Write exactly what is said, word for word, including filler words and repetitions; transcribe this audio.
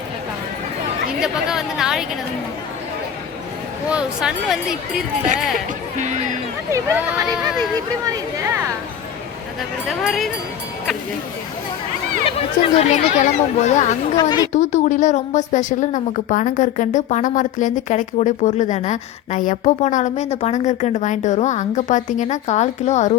இந்த பக்கம் வந்து நாழி கிணறு. ஓ, சன் வந்து இப்படி இருக்குல்ல. அது அப்படிதான் மாதிரி இருக்கு. திருச்செந்தூர்லேருந்து கிளம்பும்போது அங்கே வந்து தூத்துக்குடியில் ரொம்ப ஸ்பெஷலு நமக்கு பனங்கற்கண்டு, பனை மரத்துலேருந்து கிடைக்கக்கூடிய பொருள் தானே. நான் எப்போ போனாலுமே இந்த பனங்கற்கண்டு வாங்கிட்டு வருவோம். அங்கே பார்த்தீங்கன்னா கால் கிலோ அறுபது.